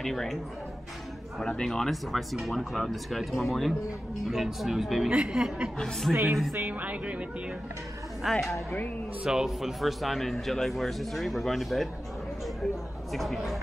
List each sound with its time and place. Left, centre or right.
0.0 s speech: centre
1.6 s speech: centre
5.1 s speech: centre
5.8 s speech: centre
6.5 s speech: right
8.2 s speech: centre
9.2 s speech: centre
13.1 s speech: centre